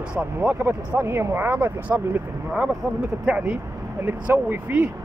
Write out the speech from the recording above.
الحصان. مواكبة الحصان هي معاملة الحصان بالمثل. معاملة الحصان بالمثل تعني أنك تسوي فيه.